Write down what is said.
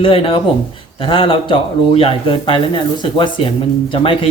รื่อยๆนะครับผมแต่ถ้าเราเจาะรูใหญ่เกินไปแล้วเนี่ยรู้สึกว่าเสียงมันจะไม่ข